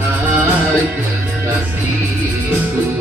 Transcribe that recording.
Hai kekasihku.